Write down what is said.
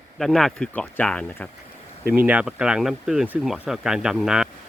ด้านหน้าคือเกาะจานนะครับ จะมีแนวปะการังน้ำตื้นซึ่งเหมาะสำหรับการดำน้ำ